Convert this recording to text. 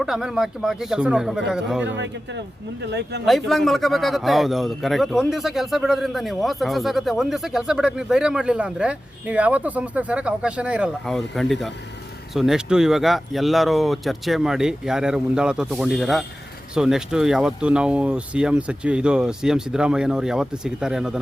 ಆಮೇಲೆ ಬಾಕಿ ಬಾಕಿ ಕೆಲಸ ನೋಡ್ಕೋಬೇಕಾಗುತ್ತೆ. ಮುಂದೆ life long. Life long ಮಲ್ಕೋಬೇಕಾಗುತ್ತೆ. ಹೌದು ಹೌದು ಕರೆಕ್ಟ್. ಇವತ್ತು ಒಂದ್ ದಿವಸ ಕೆಲಸ ಬಿಡೋದ್ರಿಂದ ನೀವು ಸಕ್ಸಸ್ ಆಗುತ್ತೆ. ಒಂದ್ ದಿವಸ ಕೆಲಸ ಬಿಡಕ್ಕೆ ನೀವು ಧೈರ್ಯ ಮಾಡಲಿಲ್ಲ ಅಂದ್ರೆ ನೀವು ಯಾವತ್ತೂ ಸಂಸ್ಥೆಗೆ ಸೇರಕ್ಕೆ ಅವಕಾಶನೇ ಇರಲ್ಲ. ಹೌದು, ಖಂಡಿತ. ಸೊ ನೆಕ್ಸ್ಟು ಇವಾಗ ಎಲ್ಲರೂ ಚರ್ಚೆ ಮಾಡಿ ಯಾರ್ಯಾರು ಮುಂದಾಳತ್ವ ತೊಗೊಂಡಿದ್ದಾರ. ಸೊ ನೆಕ್ಸ್ಟು ಯಾವತ್ತು ನಾವು ಸಿಎಂ ಸಚಿವ ಇದು ಸಿಎಂ ಸಿದ್ದರಾಮಯ್ಯನವರು ಯಾವತ್ತು ಸಿಗ್ತಾರೆ ಅನ್ನೋದನ್ನು.